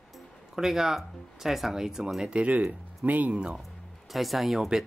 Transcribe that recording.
これがチャイさんがいつも寝てるメインのチャイさん用ベッ。